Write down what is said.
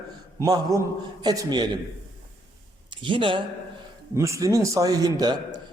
Mahrum etmeyelim. Yine Müslim'in sahihinde.